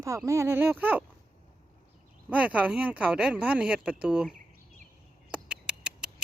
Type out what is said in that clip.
ผักแม่เร็วๆเข้า ไว้เขาแห้งเขาได้พันเฮ็ดประตู